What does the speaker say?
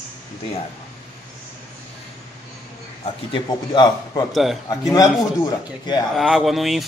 Não tem água. Aqui tem um pouco de... Ah, pronto. Tá, aqui não é gordura, aqui é água. A água não infla.